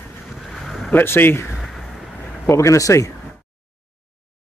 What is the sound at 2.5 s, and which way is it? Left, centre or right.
Speech, left.